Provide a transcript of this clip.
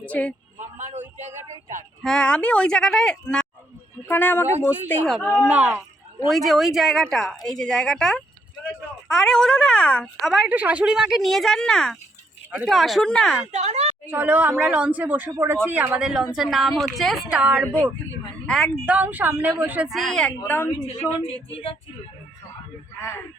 হ্যাঁ, আমি ওই জায়গাটায় না, ওখানে আমাকে বসতেই হবে না। ওই যে ওই জায়গাটা, এই যে জায়গাটা। আরে ও দাদা, আবার একটু শাশুড়ি মাকে নিয়ে যান না, একটু আসুন না। চলো, আমরা লঞ্চে বসে পড়েছি। আমাদের লঞ্চের নাম হচ্ছে স্টার বোট। একদম সামনে বসেছি, একদম ভীষণ। হ্যাঁ।